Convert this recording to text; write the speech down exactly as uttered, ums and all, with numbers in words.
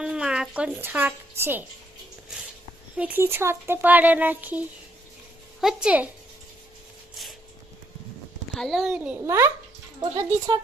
মা এখন ছাঁকছে, দেখি ছাঁকতে পারে নাকি। হচ্ছে, ভালো হয়নি মা, ওটা দিয়ে ছাঁক।